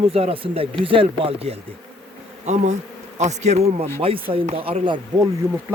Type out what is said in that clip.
Arasında güzel bal geldi. Ama asker olma, Mayıs ayında arılar bol yumurtla.